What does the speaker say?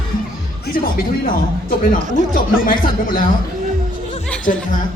ที่จะบอกมีเท่านี้เหรอ จบเลยเหรออู้จบมือไม้สั่นไปหมดแล้ว เชิญครับ